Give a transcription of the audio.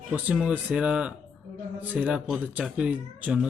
পশ্চিমবঙ্গের সেরা সেরা পদের চাকরির জন্য।